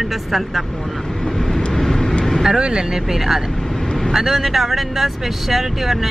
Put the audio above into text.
സ്ഥലത്താണ് പോകുന്നത്. അറിവില്ലല്ലേ പേര്? അതെ, അത് വന്നിട്ട് അവിടെ എന്താ സ്പെഷ്യാലിറ്റി പറഞ്ഞു.